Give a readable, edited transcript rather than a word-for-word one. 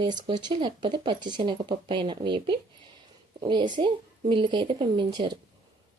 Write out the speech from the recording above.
వేసుకోవచ్చు, లేకపోతే పచ్చి శనగపప్పు అయినా వేపి వేసి మిల్లుకి అయితే పంపించారు.